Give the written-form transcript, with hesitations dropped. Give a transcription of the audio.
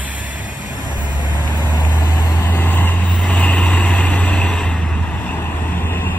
(no speech)